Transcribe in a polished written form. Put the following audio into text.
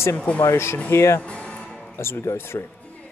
Simple motion here as we go through.